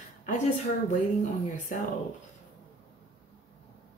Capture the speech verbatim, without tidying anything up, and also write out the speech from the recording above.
I just heard waiting on yourself.